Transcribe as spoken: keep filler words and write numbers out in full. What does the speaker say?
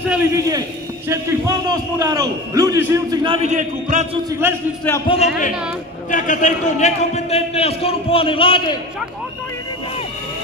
Chceli vidieť všetkých poľnohospodárov, ľudí žijúcich na vidieku, pracujúcich v lesníctve a podobne. Vďaka tejto nekompetentnej a skorumpovanej vláde.